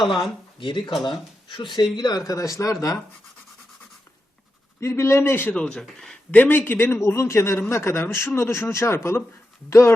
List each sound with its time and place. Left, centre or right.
0.0 s speech: centre
0.6 s speech: left
1.5 s speech: left
4.8 s a man's voice: left
5.8 s speech: centre
6.3 s a man's voice: left